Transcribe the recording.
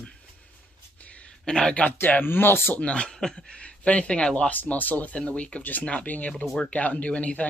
And I got that muscle. No. If anything, I lost muscle within the week of just not being able to work out and do anything.